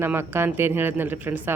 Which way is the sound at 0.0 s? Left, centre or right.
Right.